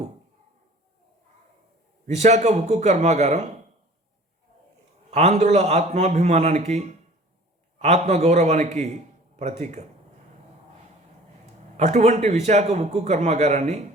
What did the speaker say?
విశాఖ ఉక్కు కర్మాగారం ఆంధ్రుల ఆత్మాభిమానానికి, ఆత్మగౌరవానికి ప్రతీక. అటువంటి విశాఖ ఉక్కు కర్మాగారాన్ని